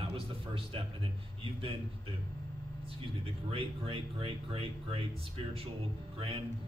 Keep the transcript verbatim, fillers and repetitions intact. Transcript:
That was the first step. And then you've been the, excuse me, the great, great, great, great, great spiritual grand.